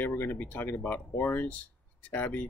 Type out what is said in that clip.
We're going to be talking about orange tabby.